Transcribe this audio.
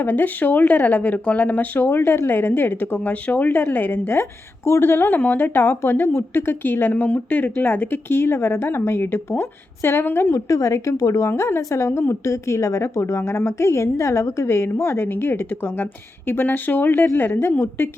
வந்து ஷோல்டர் அளவு இருக்கும்ல, நம்ம ஷோல்டரில் இருந்து எடுத்துக்கோங்க. ஷோல்டரில் இருந்து கூடுதலாக நம்ம வந்து டாப் வந்து முட்டுக்கு கீழே, நம்ம முட்டு இருக்குல்ல, அதுக்கு கீழே வர தான் நம்ம எடுப்போம். சிலவங்க முட்டு வரைக்கும் போடுவாங்க, ஆனால் சிலவங்க முட்டுக்கு கீழே வர போடுவாங்க. நமக்கு எந்த அளவுக்கு வேணுமோ அதை நீங்கள் எடுத்துக்கோங்க. இப்போ நான் ஷோல்டர்லேருந்து முட்டு